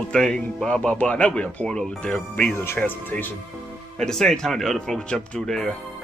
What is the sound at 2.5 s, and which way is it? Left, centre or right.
Speech, left.